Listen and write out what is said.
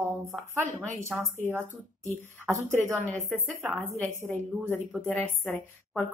Un farfallone, diciamo, scriveva a tutte le donne le stesse frasi, lei si era illusa di poter essere qualcosa.